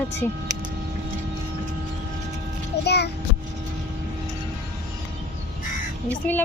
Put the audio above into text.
আছি। এটা। বিসমিল্লাহ।